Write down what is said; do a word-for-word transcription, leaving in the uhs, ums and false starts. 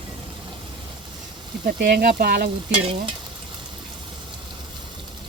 இப்போ தேங்காய் பாலை ஊற்றிடுவோம்.